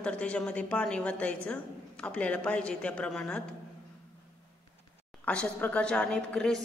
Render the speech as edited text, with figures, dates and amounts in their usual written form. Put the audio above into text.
तर त्याच्यामध्ये पाणी वतायचं आपल्याला पाहिजे त्या प्रमाणात. अशाच प्रकारच्या अनेक रेसिपी.